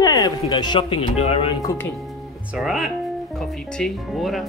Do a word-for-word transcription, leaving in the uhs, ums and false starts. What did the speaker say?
Yeah, we can go shopping and do our own cooking. It's all right. Coffee, tea, water.